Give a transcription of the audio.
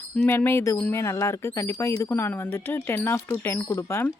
உண்மையாலுமே இது உண்மையாக நல்லாயிருக்கு. கண்டிப்பாக இதுக்கும் நான் வந்துட்டு 10 ஆஃப் 10 கொடுப்பேன்.